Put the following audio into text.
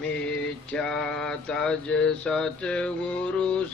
मिथ्या तज सतगुरु।